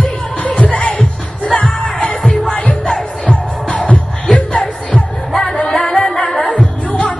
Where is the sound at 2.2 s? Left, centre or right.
Centre.